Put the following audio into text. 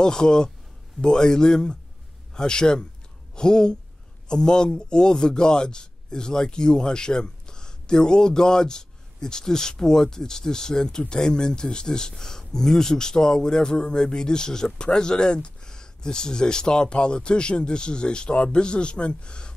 Bo'elim Hashem. Who among all the gods is like you, Hashem? They're all gods. It's this sport, it's this entertainment, it's this music star, whatever it may be. This is a president, this is a star politician, this is a star businessman.